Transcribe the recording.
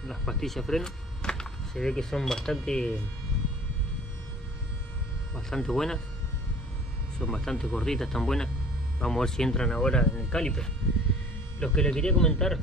Las pastillas freno se ve que son bastante, bastante buenas. Son bastante gorditas, están buenas. Vamos a ver si entran ahora en el caliper. Lo que les quería comentar.